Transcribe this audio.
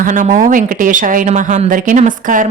నమో వెంకటేశాయ నమః. అందరికీ నమస్కారం.